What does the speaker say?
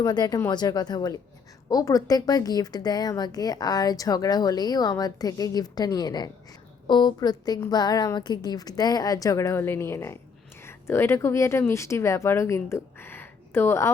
তোমাদের একটা মজার কথা বলি, ও প্রত্যেকবার গিফট দেয় আমাকে, আর ঝগড়া হলেই ও আমার থেকে গিফটটা নিয়ে নেয়। ও প্রত্যেকবার আমাকে গিফট দেয় আর ঝগড়া হলে নিয়ে নেয়। তো এটা খুবই একটা মিষ্টি ব্যাপারও কিন্তু। তো।